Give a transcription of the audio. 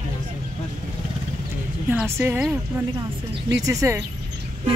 यहाँ से है, पता नहीं कहाँ से है, नीचे से है।